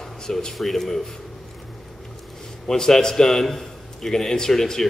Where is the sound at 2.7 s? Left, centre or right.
Centre.